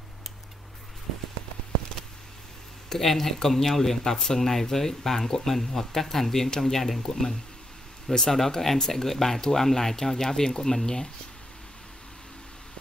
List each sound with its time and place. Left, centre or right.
2.9 s speech: centre
4.0 s speech: left
8.1 s speech: centre
8.4 s speech: centre